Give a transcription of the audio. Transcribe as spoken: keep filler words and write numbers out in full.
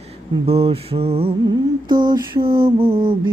বসন্ত সম।